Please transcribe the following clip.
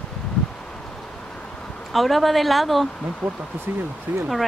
Ahora va de lado. No importa, tú síguelo, síguelo.